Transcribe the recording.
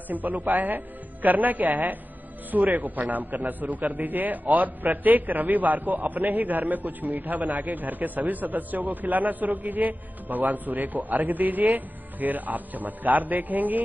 Simple उपाय है। करना क्या है, सूर्य को प्रणाम करना शुरू कर दीजिए और प्रत्येक रविवार को अपने ही घर में कुछ मीठा बना के घर के सभी सदस्यों को खिलाना शुरू कीजिए। भगवान सूर्य को अर्घ दीजिए, फिर आप चमत्कार देखेंगी।